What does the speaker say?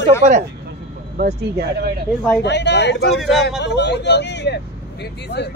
ऊपर है, बस ठीक है, फिर वाइड है।